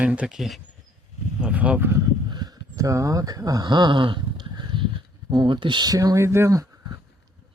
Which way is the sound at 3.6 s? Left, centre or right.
Right.